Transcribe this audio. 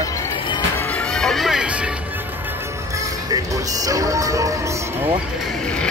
Amazing! It was so close. Ооба.